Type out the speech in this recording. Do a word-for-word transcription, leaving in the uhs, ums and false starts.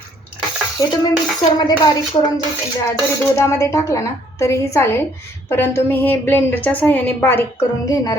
हे तुम्ही मिक्सरमध्ये बारीक करून जे जरी दुधामध्ये टाकला ना तरीही चालेल, परंतु मी हे ब्लेंडरच्या साहाय्याने बारीक करून घेणार.